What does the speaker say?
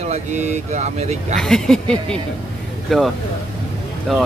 Lagi ke Amerika. Tuh. Tuh.